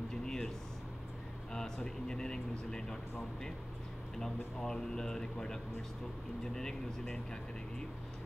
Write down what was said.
Engineering New Zealand.com पे along with all required documents. तो engineering New Zealand क्या करेगी?